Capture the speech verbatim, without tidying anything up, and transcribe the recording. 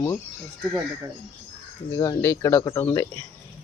First బెండకాయ. ఇదిగోండి, ఇక్కడ ఒకటి ఉంది.